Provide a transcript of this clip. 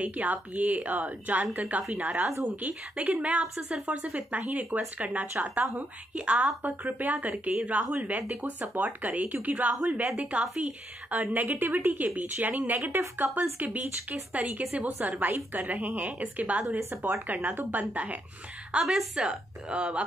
कि आप ये जानकर काफ़ी नाराज़ होंगी, लेकिन मैं आपसे सिर्फ और सिर्फ इतना ही रिक्वेस्ट करना चाहता हूं कि आप कृपया करके राहुल वैद्य को सपोर्ट करें, क्योंकि राहुल वैद्य काफ़ी नेगेटिविटी के बीच, यानी नेगेटिव कपल्स के बीच किस तरीके से वो सर्वाइव कर रहे हैं, इसके बाद उन्हें सपोर्ट करना तो बनता है। अब इस